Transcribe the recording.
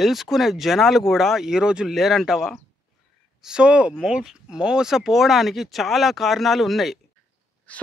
తెలుసుకునే జనాలు కూడా ఈరోజు లేరంటావా? సో మోసపోవడానికి చాలా కారణాలు ఉన్నాయి.